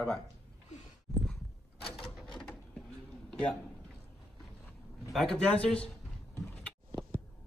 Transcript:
Bye bye. Yeah. Backup dancers?